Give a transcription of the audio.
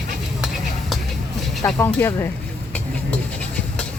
ตากล้องเพียบเลย